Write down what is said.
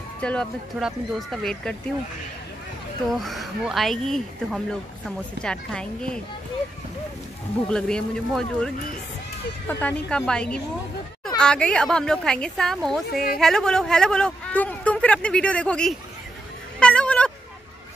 चलो अब मैं थोड़ा अपने दोस्त का वेट करती हूँ, तो वो आएगी तो हम लोग समोसे चाट खाएंगे। भूख लग रही है मुझे बहुत जोर की, पता नहीं कब आएगी वो। तो आ गई, अब हम लोग खाएंगे समोसे। हेलो बोलो, हेलो बोलो, तुम फिर अपनी वीडियो देखोगी। हेलो बोलो।